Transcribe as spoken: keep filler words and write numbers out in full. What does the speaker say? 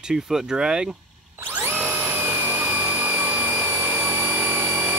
Two foot drag.